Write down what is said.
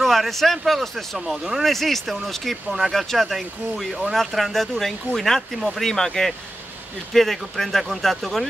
Provare sempre allo stesso modo, non esiste uno skip o una calciata in cui o un'altra andatura in cui un attimo prima che il piede prenda contatto con il